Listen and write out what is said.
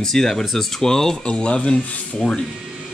See that, but it says 12, 11, 40.